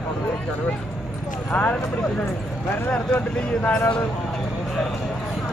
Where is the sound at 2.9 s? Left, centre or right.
Left.